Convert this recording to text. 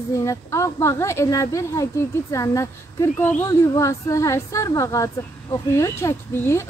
Zinət. Ağ bağı elə bir həqiqi cənnət. Qırqovul yuvası hər sərv ağacı, oxuyur kəkliyi.